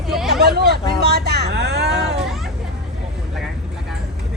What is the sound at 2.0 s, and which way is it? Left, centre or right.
Hubbub, centre.